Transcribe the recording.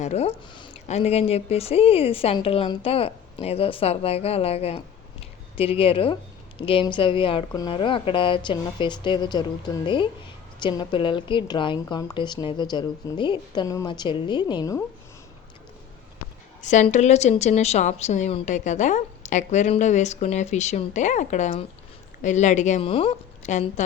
అందుకని చెప్పేసి సెంట్రల్ అంతా ఏదో సరదాగా అలాగా తిరిగారు, గేమ్స్ అవి ఆడుకున్నారు. అక్కడ చిన్న ఫెస్ట్ ఏదో జరుగుతుంది, చిన్న పిల్లలకి డ్రాయింగ్ కాంపిటీషన్ ఏదో జరుగుతుంది. తను మా చెల్లి, నేను. సెంటర్లో చిన్న చిన్న షాప్స్ ఉంటాయి కదా, అక్వేరియంలో వేసుకునే ఫిష్ ఉంటే అక్కడ వెళ్ళి అడిగాము ఎంత.